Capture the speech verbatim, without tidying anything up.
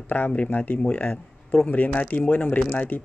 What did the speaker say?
ប្រើម្រាមដៃទីមួយ add ព្រោះម្រាមដៃទីមួយនិងម្រាមដៃទី